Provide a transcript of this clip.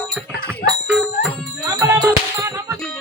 அம்பலமா.